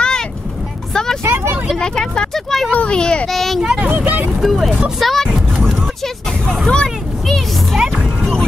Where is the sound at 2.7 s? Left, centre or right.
Left.